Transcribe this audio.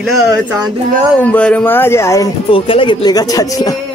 चांदून उंबर माझे आहे. पोकाला घेतले का चाचला?